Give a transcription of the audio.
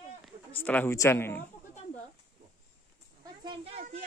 Setelah hujan ini.